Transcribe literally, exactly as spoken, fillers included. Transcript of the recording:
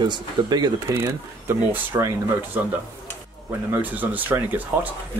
Because the bigger the pinion, the more strain the motor's under. When the motor's under strain, it gets hot and